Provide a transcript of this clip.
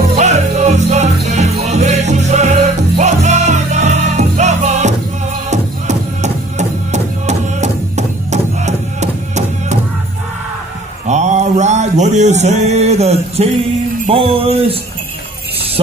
All right, what do you say, the team boys?